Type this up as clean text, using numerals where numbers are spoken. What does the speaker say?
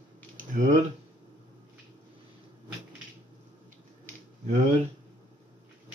Good. Good.